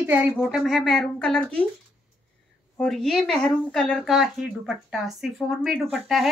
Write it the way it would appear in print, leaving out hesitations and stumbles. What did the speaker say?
प्यारी बॉटम है maroon colour की और ये मैरून कलर का ही दुपट्टा, सिफोन में दुपट्टा है।